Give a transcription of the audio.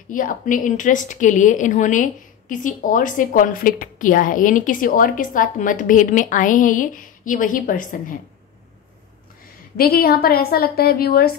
या अपने इंटरेस्ट के लिए इन्होंने किसी और से कॉन्फ्लिक्ट किया है, यानी किसी और के साथ मतभेद में आए हैं। ये वही पर्सन है। देखिए यहाँ पर ऐसा लगता है व्यूअर्स।